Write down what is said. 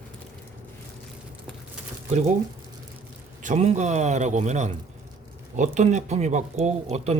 그리고 전문가라고 하면은 어떤 약품이 받고 어떤